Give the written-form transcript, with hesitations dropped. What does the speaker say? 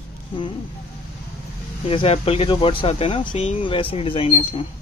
जैसे एप्पल के जो बड्स आते हैं ना, सेम वैसे ही डिज़ाइन है इसमें।